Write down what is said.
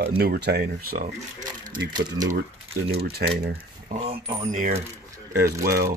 New retainer, so you put the new retainer on there as well.